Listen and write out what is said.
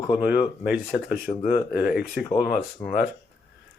Konuyu meclise taşındı. Eksik olmasınlar.